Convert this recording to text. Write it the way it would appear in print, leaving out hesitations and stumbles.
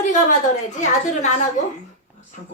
마더래지. 아들은 안 하고.